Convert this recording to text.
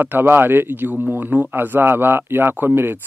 Atabare igihe umuntu azaba yakomeretse.